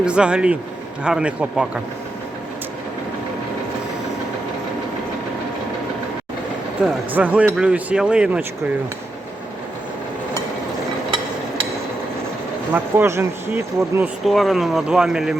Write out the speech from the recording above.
Взагалі гарний хлопака. Так, заглиблююсь ялиночкою. На кожен хід в одну сторону на 2 мм.